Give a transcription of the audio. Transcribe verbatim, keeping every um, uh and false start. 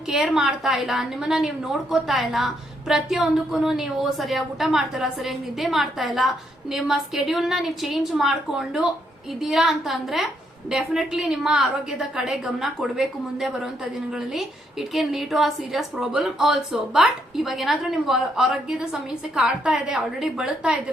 Care ಮಾಡ್ತಾ ಇಲ್ಲ, ನಿಮ್ಮನ್ನ ನೀವು ನೋಡ್ಕೋತಾ ಇಲ್ಲ, ಪ್ರತಿಯೊಂದಕ್ಕೂ ನೀವು ಸರಿಯಾಗಿ ಊಟ ಮಾಡ್ತಾ ಇಲ್ಲ, ಸರಿಯಾಗಿ ನಿದ್ದೆ ಮಾಡ್ತಾ ಇಲ್ಲ, ನಿಮ್ಮ ಸ್ಕೆಡ್ಯೂಲ್ನ ನೀವು ಚೇಂಜ್ ಮಾಡ್ಕೊಂಡು ಇದ್ದೀರಾ ಅಂತಂದ್ರೆ ಡೆಫಿನೆಟ್ಲಿ ನಿಮ್ಮ ಆರೋಗ್ಯದ ಕಡೆ ಗಮನ ಕೊಡಬೇಕು ಮುಂದೆ ಬರುವಂತ ದಿನಗಳಲ್ಲಿ. It can lead to a serious problem also. But ಇವಾಗ ಏನಾದ್ರೂ ನಿಮ್ಗೆ ಆರೋಗ್ಯದ ಸಮಸ್ಯೆ ಕಾಡ್ತಾ ಇದೆ, ಆಲ್ರೆಡಿ ಬಳಲ್ತಾ ಇದ್ದೀರಾ.